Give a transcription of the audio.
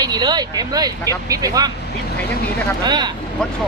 นี่เลยเต็มเลยเก็บปิดไปพร้อม ปิดให้ยังดีนะครับ เออ คนโช